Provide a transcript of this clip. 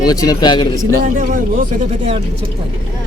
ఒక చిన్న ప్యాకెట్ తీసుకురా. చిన్నదంటే ఓ పెద్ద పెద్ద చెప్తాను.